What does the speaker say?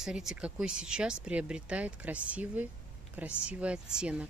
Смотрите, какой сейчас приобретает красивый, красивый оттенок.